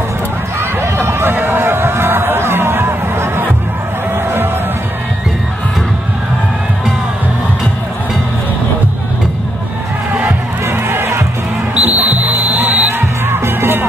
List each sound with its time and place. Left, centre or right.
0.6 s run: right
10.2 s crowd: right
11.7 s music: right
13.3 s music: right